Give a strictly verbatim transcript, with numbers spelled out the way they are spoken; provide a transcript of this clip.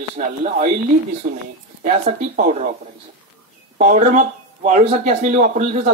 आलेलं ऑइली दिसू नये यासाठी पावडर वापरायची. पावडर मग वाळूसारखी असलेली वापरली तर.